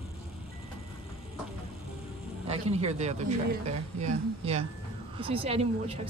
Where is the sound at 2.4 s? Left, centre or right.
Centre.